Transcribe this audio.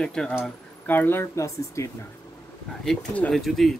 একটা curler plus straightener. একটু যদি।